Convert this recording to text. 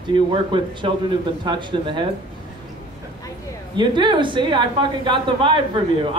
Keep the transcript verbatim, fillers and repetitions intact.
Do you work with children who've been touched in the head? I do. You do? See, I fucking got the vibe from you.